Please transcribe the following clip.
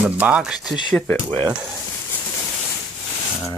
The box to ship it with.